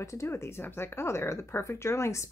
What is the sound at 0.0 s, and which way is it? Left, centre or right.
Speech, left.